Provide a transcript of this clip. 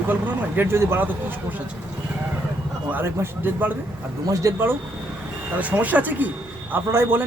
বিকল্প নয়, ডেট যদি বাড়াতো কী সমস্যা ছিল? ও আরেক মাস ডেট বাড়বে আর 2 মাস ডেট বাড়ুক, তাহলে সমস্যা আছে কি? আপনারাই বলেন।